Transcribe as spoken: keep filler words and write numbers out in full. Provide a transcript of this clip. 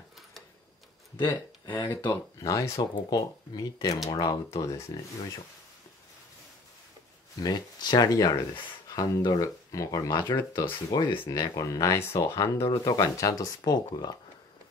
で、えっと、内装ここ見てもらうとですね、よいしょ。めっちゃリアルです。ハンドル。もうこれマジョレットすごいですね。この内装、ハンドルとかにちゃんとスポークが。